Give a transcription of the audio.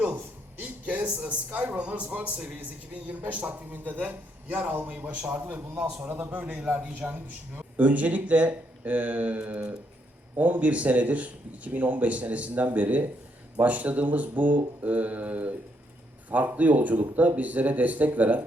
Yıl ilk kez Skyrunners World Series 2025 takviminde de yer almayı başardı ve bundan sonra da böyle ilerleyeceğini düşünüyorum. Öncelikle 11 senedir, 2015 senesinden beri başladığımız bu farklı yolculukta bizlere destek veren